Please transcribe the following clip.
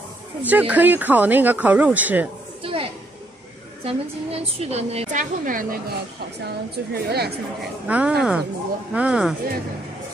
这可以烤那个烤肉吃。对，咱们今天去的那家后面那个烤箱，就是有点像这个大烤炉，有点像。